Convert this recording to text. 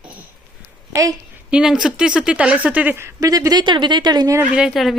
ಏಯ್, ನೀನು ಹಂಗೆ ಸುತ್ತಿ ಸುತ್ತಿ ತಲೆ ಸುತ್ತಿದೆ. ಬಿದೈತಾಳೆ, ಬಿದೈತಾಳೆ, ಇನ್ನೇನೋ ಬಿದೈತಾಳೆ.